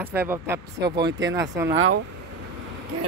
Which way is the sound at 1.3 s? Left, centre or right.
Centre.